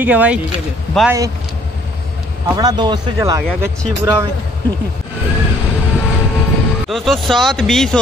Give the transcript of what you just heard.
ठीक है भाई, ठीक है, बाय। अपना दोस्त चला गया गच्छीपुरा में। दोस्तों 7:20 हो।